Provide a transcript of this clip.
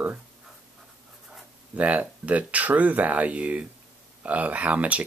That the true value of how much it